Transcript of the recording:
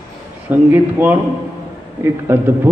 સંગીત પણ એક અદ્ભુત.